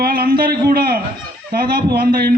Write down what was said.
వాళ్ళందరికీ కూడా దాదాపు 100.